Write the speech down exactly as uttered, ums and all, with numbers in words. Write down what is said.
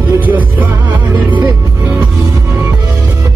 You're just fine and fit.